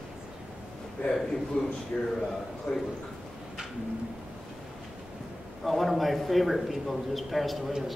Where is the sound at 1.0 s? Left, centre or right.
Left.